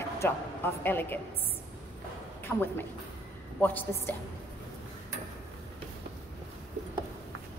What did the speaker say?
Backdrop of elegance. Come with me. Watch the step.